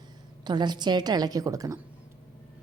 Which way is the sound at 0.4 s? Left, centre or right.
Centre.